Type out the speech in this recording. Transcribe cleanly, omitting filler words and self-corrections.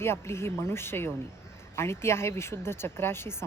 आपली ही मनुष्य योनी आणि ती आहे विशुद्ध चक्राशी.